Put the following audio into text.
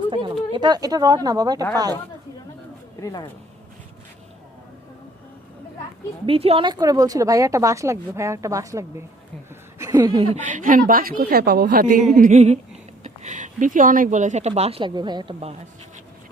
এটা এটা রড না বাবা, এটা পাইপ। বিথি অনেক করে বলছিল ভাই একটা বাঁশ লাগবে, ভাই একটা বাঁশ লাগবে। এখন বাঁশ কোথায় পাবো ভাতি? বিথি অনেক বলেছে একটা বাঁশ লাগবে ভাই, একটা বাঁশ।